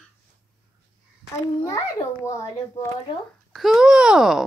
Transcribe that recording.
Another water bottle. Cool.